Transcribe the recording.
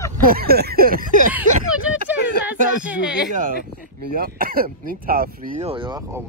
کجا چه؟ می‌گم این تفریحه یا وقت.